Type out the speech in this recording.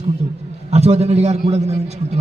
హర్షవర్ధన్ రెడ్డి గారు కూడా విన్నవించుకుంటున్నాం.